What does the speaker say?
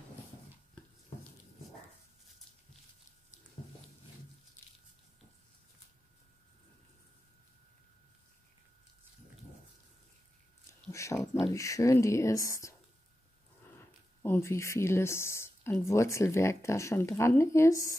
Schaut mal, wie schön die ist und wie vieles an Wurzelwerk da schon dran ist.